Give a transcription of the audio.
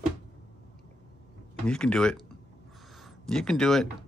You can do it. You can do it.